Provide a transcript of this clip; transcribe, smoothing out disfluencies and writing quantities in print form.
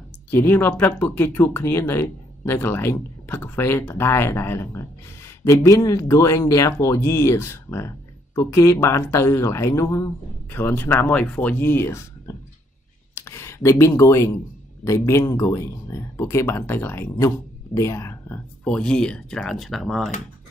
ជារៀងរាល់ព្រឹកពួកគេជួបគ្នានៅកន្លែងផឹកកាហ្វេដដែលដែរហ្នឹងហើយ They've been going there for years. បាទពួកគេបានទៅកន្លែងនោះច្រើនឆ្នាំហើយ for years. They've been going, they've been going ពួកគេបានទៅកន្លែងនោះ there for years ច្រើនឆ្នាំហើយ។